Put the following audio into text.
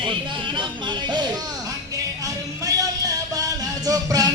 அங்கே அருமையுள்ள பால.